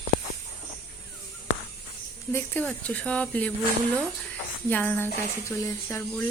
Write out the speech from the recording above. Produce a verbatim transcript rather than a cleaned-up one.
দেখতে পাচ্ছ সব লেবুগুলো জানলার কাছে চলে এসেছে। আর বললাম।